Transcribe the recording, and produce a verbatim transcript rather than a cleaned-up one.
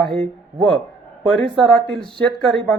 आहे व परिसरातील शेतकरी.